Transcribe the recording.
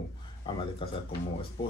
ama de casa, como esposa.